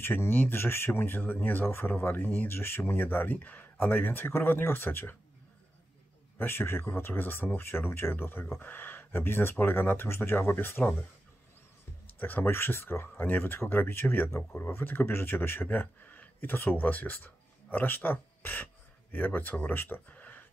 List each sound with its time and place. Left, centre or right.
0.0 s speech: left
6.3 s speech: left
12.2 s speech: left